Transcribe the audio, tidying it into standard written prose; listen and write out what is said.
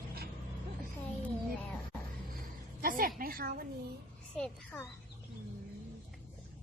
ใช่แล้ว จะเสร็จไหมคะวันนี้ เสร็จค่ะ